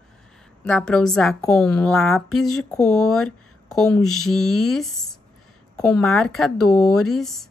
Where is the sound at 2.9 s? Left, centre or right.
Left.